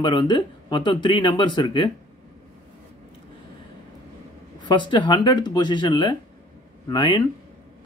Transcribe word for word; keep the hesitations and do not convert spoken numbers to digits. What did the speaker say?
Number வந்து மொத்தம் three numbers இருக்குது. ஃபஸ்ட்டு ஹண்ட்ரட் பொசிஷனில் நைன்.